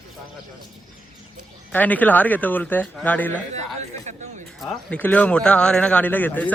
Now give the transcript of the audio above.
काय निखिल हार घेतो बोलतोय गाडीला. निखिल एवढा मोठा हार आहे ना, गाडीला घेतोय.